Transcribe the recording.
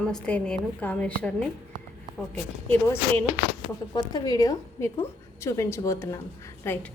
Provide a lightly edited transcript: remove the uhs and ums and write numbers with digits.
నమస్తే, నేను కామేశ్వర్ని. ఓకే, ఈరోజు నేను ఒక కొత్త వీడియో మీకు చూపించబోతున్నాను. రైట్.